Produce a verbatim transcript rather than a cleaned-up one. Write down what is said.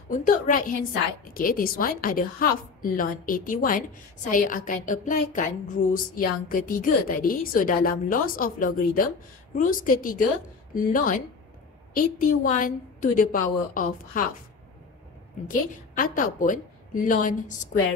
Untuk right hand side, okay, this one ada half ln eighty-one. Saya akan applykan rules yang ketiga tadi. So dalam laws of logarithm, rules ketiga, ln eighty-one to the power of half. Okay, ataupun ln square.